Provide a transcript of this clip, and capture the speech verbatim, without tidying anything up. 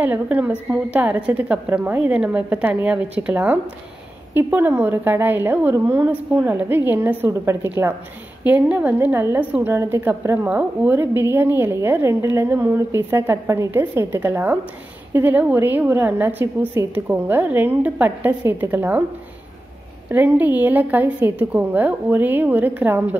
அளவுக்கு நம்ம ஸ்மூத்தாக அரைச்சதுக்கு அப்புறமா இதை நம்ம இப்போ தனியாக வச்சுக்கலாம். இப்போ நம்ம ஒரு கடாயில் ஒரு மூணு ஸ்பூன் அளவு எண்ணெய் சூடுபடுத்திக்கலாம். எண்ணெய் வந்து நல்லா சூடானதுக்கு அப்புறமா ஒரு பிரியாணி இலையை ரெண்டுலேருந்து மூணு பீஸாக கட் பண்ணிவிட்டு சேர்த்துக்கலாம். இதில் ஒரே ஒரு அன்னாச்சி பூ சேர்த்துக்கோங்க, ரெண்டு பட்டை சேர்த்துக்கலாம், ரெண்டு ஏலக்காய் சேர்த்துக்கோங்க, ஒரே ஒரு கிராம்பு.